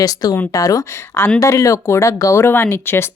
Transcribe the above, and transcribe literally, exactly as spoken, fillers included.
చేస్తూ ఉంటారు. అందరిలో కూడా గౌరవాన్ని చేస్తూ.